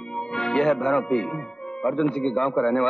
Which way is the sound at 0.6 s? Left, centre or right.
Centre.